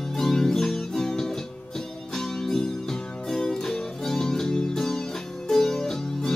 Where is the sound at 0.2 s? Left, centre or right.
Centre.